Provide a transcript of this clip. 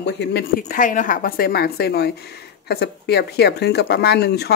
บ่เห็นเม็ดพริกไทยเนาะค่ะ ว่าใส่มากใส่น้อย ถ้าจะเปรียบเทียบถึงกับประมาณ 1 ช้อน